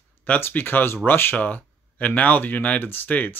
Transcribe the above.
That's because Russia, and now the United States,